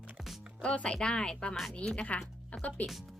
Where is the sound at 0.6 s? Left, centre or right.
Left.